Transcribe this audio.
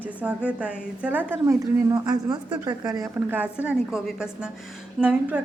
स्वागत आहे. चला तर मैत्रिणींनो, आज मस्त प्रकारे आपण गाजर आणि कोबीपासून नवीन प्रकार.